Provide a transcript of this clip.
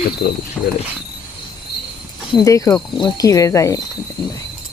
দেখো কি হয়ে যায়।